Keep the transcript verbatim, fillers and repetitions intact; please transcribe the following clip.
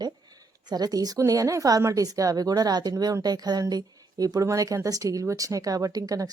సరే తీసుకుంది కానీ ఫార్మాలిటీస్గా అవి కూడా రాతినివే ఉంటాయి కదండి. ఇప్పుడు మనకి ఎంత స్టీల్ వచ్చినాయి కాబట్టి ఇంకా నాకు.